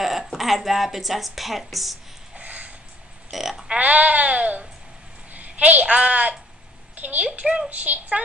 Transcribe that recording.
I had rabbits as pets. Yeah. Oh. Hey, can you turn cheats on?